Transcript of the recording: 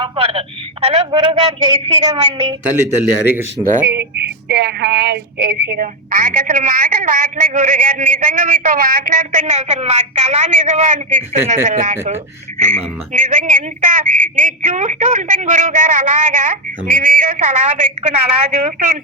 అవ్వకూడదు. హలో గురువు గారు, జై శ్రీరామ్ అండి. తల్లి తల్లి, హరే కృష్ణ. జై శ్రీరామ్. నాకు అసలు మాటలు రావట్లే గురుగారు, నిజంగా మీతో మాట్లాడుతున్నా అసలు నాకు కళ నిజమా అనిపిస్తుంది అసలు నాకు. అమ్మ అమ్మ. నిజంగా ఎంత నేను చూస్తూ ఉంటాను గురువు గారు, అలాగా మీ వీడియోస్ అలా పెట్టుకుని అలా చూస్తూ.